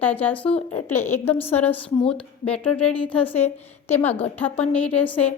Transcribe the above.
જાશું એટલે એકદમ સરસ smooth better ready થશે, તેમાં ગઠ્ઠા પણ નહીં રહેશે.